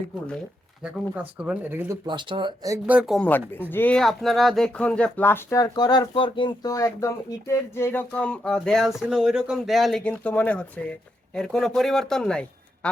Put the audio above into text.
করলে যে কোনো কাজ করবেন, এটা কিন্তু প্লাস্টার একবারে কম লাগবে। জি, আপনারা দেখুন যে প্লাস্টার করার পর কিন্তু একদম ইটের যেই রকম দেয়াল ছিল ওই রকম দেয়ালই কিন্তু মনে হচ্ছে, এর কোনো পরিবর্তন নাই।